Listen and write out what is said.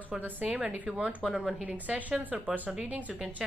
For the same, and if you want one-on-one healing sessions or personal readings, you can check.